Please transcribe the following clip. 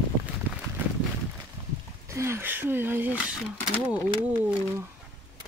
Так, что я здесь что? О.